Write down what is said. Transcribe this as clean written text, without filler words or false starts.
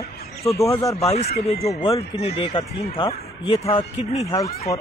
सो 2022 के लिए जो world kidney day का थीम था, ये था kidney health for.